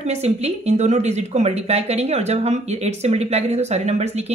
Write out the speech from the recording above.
में simply in दोनों digit को मल्टीप्लाई करेंगे और जब हम 8 से मल्टीप्लाई करेंगे तो सारे नंबर्स लिखेंगे।